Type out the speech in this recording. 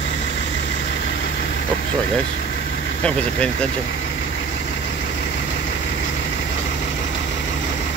Oh, sorry guys. I wasn't paying attention.